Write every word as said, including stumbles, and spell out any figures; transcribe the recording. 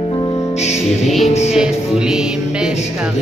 שירים שטבולים בשקרים.